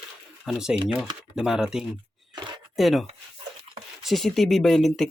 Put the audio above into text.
ano sa inyo, dumarating. Ayan o. CCTV by Lintec.